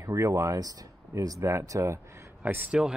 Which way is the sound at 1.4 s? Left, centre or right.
Right.